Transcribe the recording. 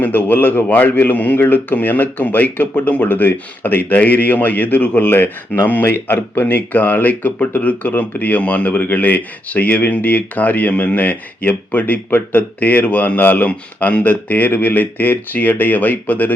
இந்த உலக வாழ்விலும் உங்களுக்கும் எனக்கும் வைக்கப்படும் பொழுது அதை தைரியமாய் எதிர்கொள்ள நம்மை அர்ப்பணிக்க அழைக்கப்பட்டிருக்கிறோம். பிரியமானவர்களே, செய்ய வேண்டிய காரியம் என்ன? எப்படிப்பட்ட தேர்வானாலும் அந்த தேர்விலே தேர்ச்சியடைய வைப்பதற்கு.